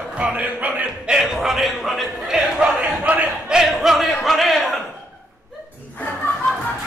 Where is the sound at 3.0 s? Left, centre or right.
Right.